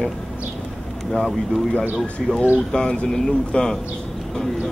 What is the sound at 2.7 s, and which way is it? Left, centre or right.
Speech, left.